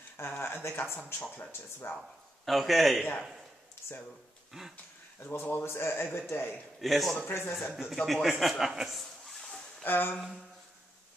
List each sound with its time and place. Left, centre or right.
0.2 s speech: left
1.2 s speech: left
1.9 s speech: left
2.4 s a man's voice: centre
4.5 s speech: centre
5.4 s speech: left
6.8 s a man's voice: centre
7.2 s speech: left
7.7 s a man's voice: centre
9.3 s a sound: centre
9.8 s speech: left